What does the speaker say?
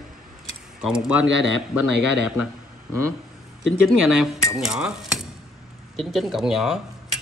Còn một bên gai đẹp, bên này gai đẹp nè. Ừ. 99 nha anh em, cộng nhỏ. 99 cộng nhỏ.